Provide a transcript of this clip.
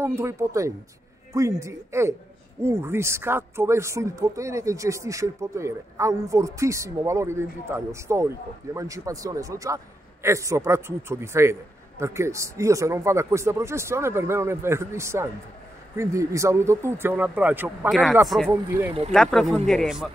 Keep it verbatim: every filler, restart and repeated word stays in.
Contro i potenti. Quindi è un riscatto verso il potere che gestisce il potere, ha un fortissimo valore identitario, storico, di emancipazione sociale e soprattutto di fede, perché io se non vado a questa processione per me non è Venerdì Santo. Quindi vi saluto tutti, un abbraccio, magari l'approfondiremo. L'approfondiremo.